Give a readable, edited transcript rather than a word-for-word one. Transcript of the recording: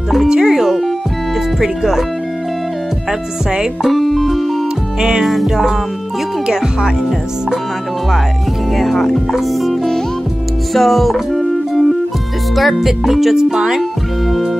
The material is pretty good, I have to say. And you can get hot in this. I'm not gonna lie, you can get hot in this. So the skirt fit me just fine.